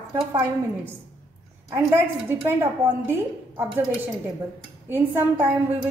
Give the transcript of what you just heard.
After 5 minutes, and that's depend upon the observation table. In some time we will.